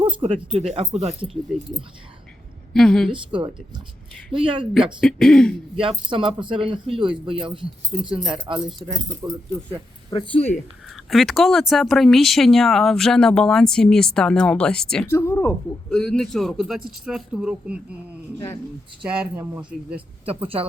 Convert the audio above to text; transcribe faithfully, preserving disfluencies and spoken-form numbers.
Скоротять людей, а куди цих людей дінуть? Угу. Лиш скоротять нас. Ну я як я сама про себе не хвилююсь, бо я вже пенсіонер, але ж решта колектив ще працює. Відколи це приміщення вже на балансі міста, а не області? Цього року, е, не цього року, двадцять четвертого року, м, з червня, може, десь та почала.